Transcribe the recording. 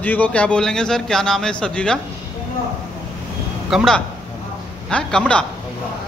सब्जी को क्या बोलेंगे सर, क्या नाम है इस सब्जी का? कमड़ा है, कमड़ा।